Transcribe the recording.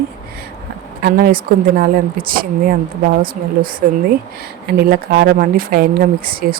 అన్నం వేసుకొని తినాలి అనిపించింది, అంత బాగా స్మెల్ వస్తుంది. అండ్ ఇలా కారం అన్ని ఫైన్గా మిక్స్ చేసుకు.